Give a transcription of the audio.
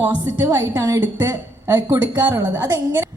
പോസിറ്റീവായിട്ടാണ് എടുത്ത് കൊടുക്കാറുള്ളത്. അതെങ്ങനെ?